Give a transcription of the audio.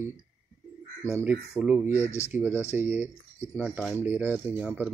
Memory full हुई है, जिसकी वजह से ये इतना टाइम ले रहा है। तो यहाँ पर।